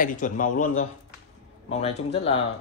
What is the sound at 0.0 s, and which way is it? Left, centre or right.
Speech, left.